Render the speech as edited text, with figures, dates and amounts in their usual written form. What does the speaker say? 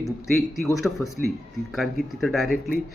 ती गोष्ट फसली ती, कारण की तिथं डायरेक्टली.